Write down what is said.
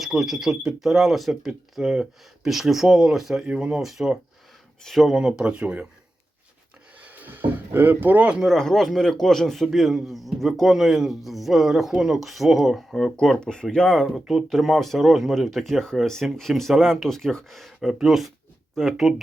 Чуть-чуть підтиралося, підшліфовувалося, і воно все воно працює. По розмірах, розміри кожен собі виконує в рахунок свого корпусу. Я тут тримався розмірів таких хімселентовських, плюс тут.